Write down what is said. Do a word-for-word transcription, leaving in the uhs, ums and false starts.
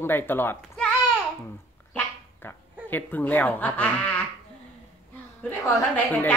ได้ตลอด อืม กะเฮ็ดพึ่งแล้วครับผม คือได้บอกทางใด เพิ่งได้